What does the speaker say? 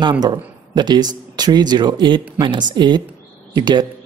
Number, that is 308 minus 8, you get